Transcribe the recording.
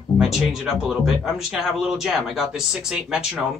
Might change it up a little bit. I'm just gonna have a little jam. I got this 6/8 metronome.